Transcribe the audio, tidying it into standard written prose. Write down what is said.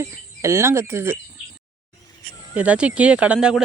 எல்லாம் கத்துது. ஏதாச்சும் கீழே கடந்தால் கூட.